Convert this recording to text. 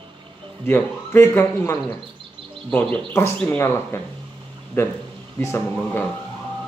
Dia pegang imannya bahwa dia pasti mengalahkan dan bisa memenggal.